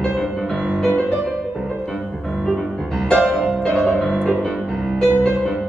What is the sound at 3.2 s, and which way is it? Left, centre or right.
Music, centre.